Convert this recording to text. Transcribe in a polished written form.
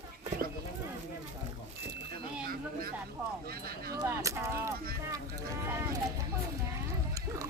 แม่นลูกสารพ่อที่บ้านพ่อ ใส่อะไรก็เพิ่มนะ